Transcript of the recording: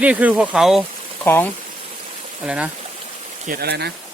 นี่คือภูเขาของ อะไรนะ เขตอะไรนะ